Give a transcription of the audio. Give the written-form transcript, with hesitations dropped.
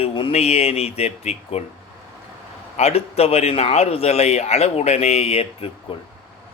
உன்னையே நீ தேற்றிக்கொள். அடுத்தவரின் ஆறுதலை அளவுடனே ஏற்றுக்கொள்.